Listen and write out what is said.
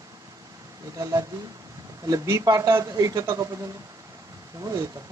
ଏଇଟା ହେଲା ବି। ତାହେଲେ ବି ପାର୍ଟଟା ଏଇଠ ତକ ପର୍ଯ୍ୟନ୍ତ, ତେଣୁ ଏଇ ତକ।